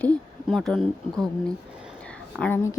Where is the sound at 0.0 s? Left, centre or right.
Centre.